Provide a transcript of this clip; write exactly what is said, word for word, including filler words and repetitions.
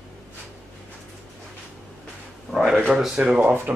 Right, I got a set of after.